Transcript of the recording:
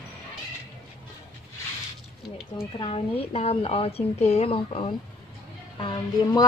នេះចុងក្រោយនេះដើមល្អជាងគេបងប្អូនដើមវាម។